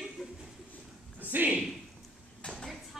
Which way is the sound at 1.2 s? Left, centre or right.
Right.